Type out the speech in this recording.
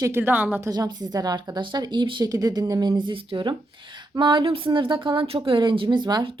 Şekilde anlatacağım sizlere arkadaşlar. İyi bir şekilde dinlemenizi istiyorum. Malum sınırda kalan çok öğrencimiz var.